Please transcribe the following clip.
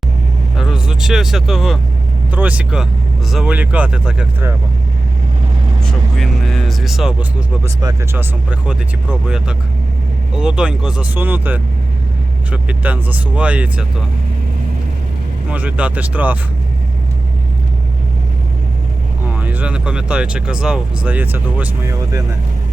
Розучився того тросика заволікати так, як треба. Щоб він не звісав, бо служба безпеки часом приходить і пробує так ладонько засунути. Якщо під тен засувається, то можуть дати штраф. О, і вже не пам'ятаю, чи казав, здається, до 8 години.